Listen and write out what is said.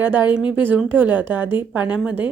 डाळी मी भिजवून ठेवल्या होत्या आधी पाण्यामध्ये.